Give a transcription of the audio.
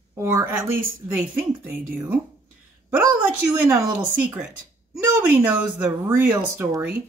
Or at least they think they do. But I'll let you in on a little secret. Nobody knows the real story.